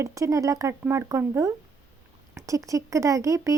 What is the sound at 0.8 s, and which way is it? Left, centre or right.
A woman's voice, right.